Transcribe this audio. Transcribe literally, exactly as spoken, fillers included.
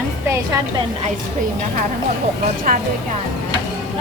Station เป็นไอศครีมนะคะ ทั้งหมด หก รสชาติด้วยกันนะ